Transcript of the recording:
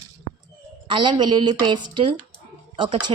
అల్లం వెల్లుల్లి పేస్ట్ ఒక.